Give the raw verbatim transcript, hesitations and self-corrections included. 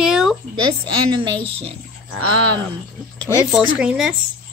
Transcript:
This animation. Um, can we full screen this?